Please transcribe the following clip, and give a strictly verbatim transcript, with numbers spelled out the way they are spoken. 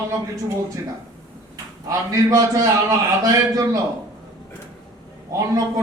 অন্য কিছু বলছি না। আর নির্বাচন আদায়ের জন্য অন্য।